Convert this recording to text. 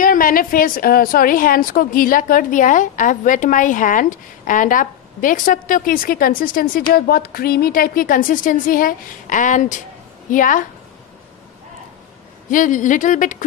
मैंने hands को गीला कर दिया है। I have wet my hand and आप देख सकते हो कि इसकी कंसिस्टेंसी जो है बहुत क्रीमी टाइप की कंसिस्टेंसी है एंड या ये लिटिल बिट।